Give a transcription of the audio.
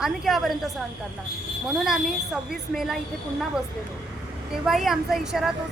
आम्ही केव्हापर्यंत सहन करणार? म्हणून आम्ही 26 मेला इथे पुन्हा बसलेलो. तेव्हाही आमचा इशारा तोच.